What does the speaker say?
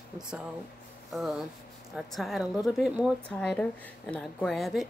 And so I tie it a little bit more tighter and I grab it.